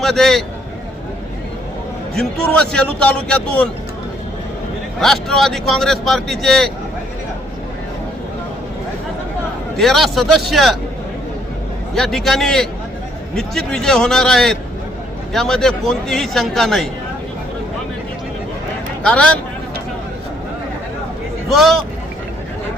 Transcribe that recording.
मध्ये जिंतूर व सेलू तालुक्यातून राष्ट्रवादी काँग्रेस पार्टीचे 13 सदस्य या ठिकाणी निश्चित विजय होणार आहेत, त्यामध्ये कोणतीही शंका नाही. कारण जो